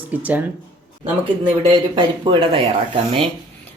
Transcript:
Kitchen. നമുക്കിന്നിവിടെ ഒരു പരിപ്പ് വട തയ്യാറാക്കാമേ.